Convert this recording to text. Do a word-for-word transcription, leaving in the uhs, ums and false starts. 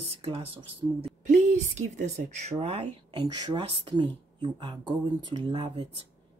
Glass of smoothie. Please give this a try and trust me, you are going to love it.